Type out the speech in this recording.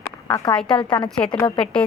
ఆ కాగితాలు తన చేతిలో పెట్టేసి.